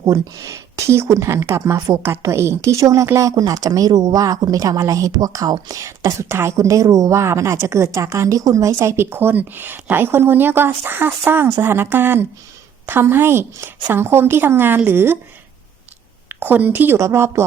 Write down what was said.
คุณ ที่คุณหันกลับมาโฟกัสตัวเอง ที่ช่วงแรก ๆ คุณอาจจะไม่รู้ว่าคุณไปทำอะไรให้พวกเขา แต่สุดท้ายคุณได้รู้ว่ามันอาจจะเกิดจากการที่คุณไว้ใจผิดคน แล้วไอ้คนคนนี้ก็สร้างสถานการณ์ ทำให้สังคมที่ทำงานหรือ คนที่อยู่รอบๆตัว